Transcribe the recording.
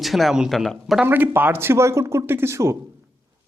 না এমনটা না, বাট আমরা কি পারছি বয়কট করতে কিছু?